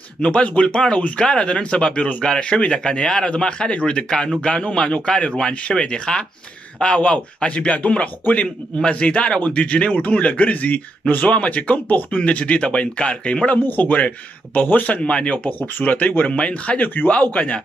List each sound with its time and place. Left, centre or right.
0.2 s a man's voice: left
13.6 s speech: left
15.0 s speech: left
15.3 s a man's voice: left
16.3 s a man's voice: left
16.8 s speech: left
17.2 s a man's voice: left